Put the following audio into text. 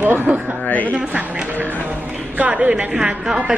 เราก็ต้องมาสั่งนะคะ ก่อนอื่นนะคะ ก็เอาไป